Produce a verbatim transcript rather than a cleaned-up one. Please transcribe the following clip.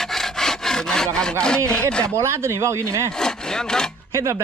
เป็นไงครับผมครับนี่นี่เอ็ดแบบโบราณตัวนี้เว่าอยู่นี่แม่ แม่นครับ เฮ็ดแบบ